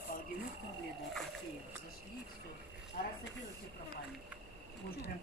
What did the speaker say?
Около 90 рублей, да, посеял. Зашли, все. А раз оделась, все пропали. Вот прям.